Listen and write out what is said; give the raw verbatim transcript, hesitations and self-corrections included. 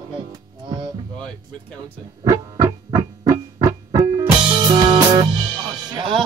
Okay. Uh, Right, with counting. Oh shit!